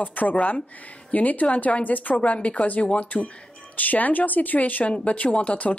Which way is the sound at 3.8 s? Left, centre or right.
Left.